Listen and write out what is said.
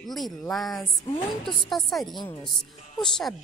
Lilás, muitos passarinhos. O